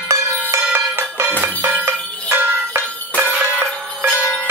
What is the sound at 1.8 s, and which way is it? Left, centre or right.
Bell, right.